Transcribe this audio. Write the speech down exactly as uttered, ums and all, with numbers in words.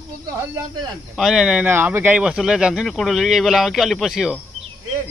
होइन होइन होइन, हाम्रो गाई बस्तुलाई जान्थ्यो नि कुँडुली यही बेलामा कि अलि पछि हो?